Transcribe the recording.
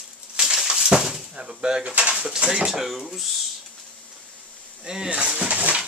I have a bag of potatoes and